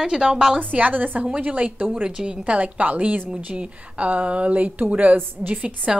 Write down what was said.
De dar uma balanceada nessa ruma de leitura, de intelectualismo, de leituras de ficção.